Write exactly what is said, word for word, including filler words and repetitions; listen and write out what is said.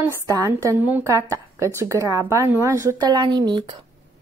Constant în munca ta, căci graba nu ajută la nimic.